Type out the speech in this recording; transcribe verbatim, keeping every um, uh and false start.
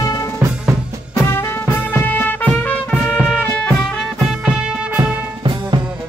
(no speech)